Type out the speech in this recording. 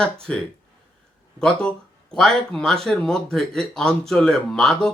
যাচ্ছে গত কয়েক মাসের মধ্যে এ অঞ্চলে মাদক।